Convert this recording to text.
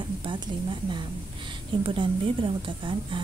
4, 5, 6. Himpunan B beranggotakan A,